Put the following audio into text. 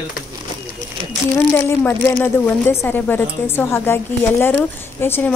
ಜೀವನದಲ್ಲಿ ಮದುವೆ ಅನ್ನೋದು ಒಂದೇ ಸಾರಿ ಬರುತ್ತೆ. ಸೊ ಹಾಗಾಗಿ ಎಲ್ಲರೂ ಯೋಚನೆ.